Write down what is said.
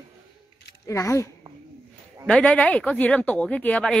Đây này. Đấy đấy đấy, có gì làm tổ cái kìa bạn.